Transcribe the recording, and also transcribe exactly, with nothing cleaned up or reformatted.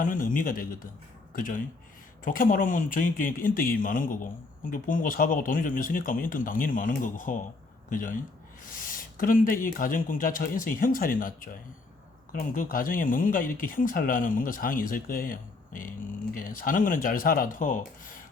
의미가 되거든. 그죠? 좋게 말하면 정인격이 인덕이 많은 거고, 근데 부모가 사업하고 돈이 좀 있으니까 뭐 인덕은 당연히 많은 거고, 그죠? 그런데 이 가정궁 자체가 인생의 형살이 났죠. 그럼 그 가정에 뭔가 이렇게 형살 나는 뭔가 상황이 있을 거예요. 이게 사는 거는 잘 살아도.